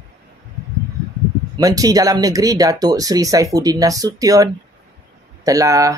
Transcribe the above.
Menteri Dalam Negeri Datuk Seri Saifuddin Nasution telah